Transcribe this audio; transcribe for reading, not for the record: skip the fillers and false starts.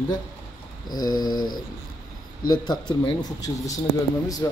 LED taktırmayın. Ufuk çizgisini görmemiz ve